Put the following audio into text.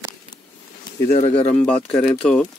इधर अगर हम बात करें तो।